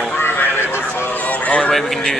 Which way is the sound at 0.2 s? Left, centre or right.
Left.